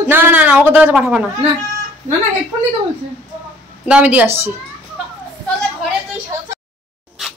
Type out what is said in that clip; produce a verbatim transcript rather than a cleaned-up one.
না না না না, ওকে কাছে পাঠাবো না। না না না, হেডফোন নিতে বলছে। দাও, আমি দিয়ে আসছি।